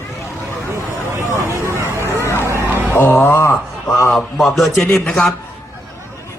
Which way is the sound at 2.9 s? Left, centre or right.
Left.